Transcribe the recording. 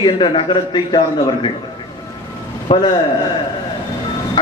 என்ற நகரத்தை சார்ந்தவர்கள். பல.